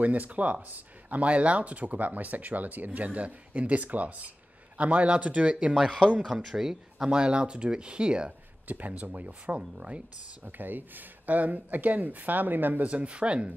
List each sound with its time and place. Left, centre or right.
0.0 s speech: right
6.5 s speech: centre
8.6 s speech: right
9.6 s speech: right
10.4 s speech: right
12.8 s speech: right